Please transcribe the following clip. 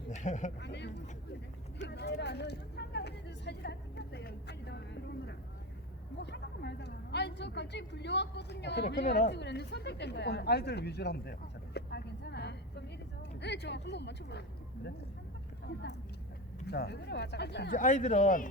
안 해보고 싶은데. 내가 너 참가했는데 사진 안 찍혔다. 여기까지 다 들어오느라. 뭐 하다가 말다가. 아니, 저 갑자기 불려왔거든요. 아, 그래, 그러면은 그래, 선택된 거야. 오늘 아이들 위주로 하면 돼요. 괜찮아요. 아, 괜찮아요. 그럼 이리 줘. 네, 저 한번 맞춰볼래요. 그래? 자, 왜 그래 왔다 갔다. 이제 아이들은.